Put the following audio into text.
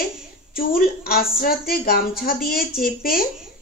চুল আঁচড়াতে গামছা দিয়ে চেপে।